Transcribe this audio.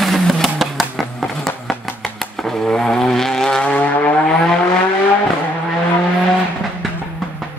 (no speech)